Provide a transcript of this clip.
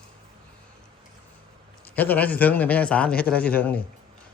เฮ็ดจั่งใดสิถึงนี่แม่ยายสารนี่เฮ็ดจั่งใดสิถึงนี่